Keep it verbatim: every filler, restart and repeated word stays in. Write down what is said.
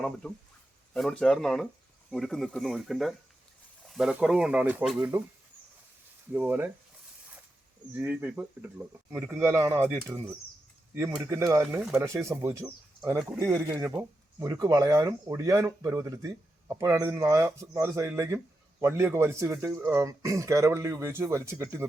കാണാൻ പറ്റും. അതിനോട് ചേർന്നാണ് മുരുക്ക് നിൽക്കുന്നത്. മുരുക്കിന്റെ ബലക്കുറവ് കൊണ്ടാണ് ഇപ്പോൾ വീണ്ടും ഇതുപോലെ G I pipe ഇട്ടിട്ടുള്ളത്. മുരുക്കും കാലാണ് ആദ്യം ഇട്ടിരുന്നത്. ഈ മുരുക്കിന്റെ കാലിന് ബലക്ഷയം സംഭവിച്ചു. അങ്ങനെ കുടി കയറി കഴിഞ്ഞപ്പോൾ മുരുക്ക് വളയാനും ഒടിയാനും പരുവത്തിലെത്തി. അപ്പോഴാണ് ഇതിന് നാ- നാല് സൈഡിലേക്കും വള്ളിയൊക്കെ വലിച്ചു കെട്ടി, ആം, കേരവള്ളി ഉപയോഗിച്ച് വലിച്ചു കെട്ടി.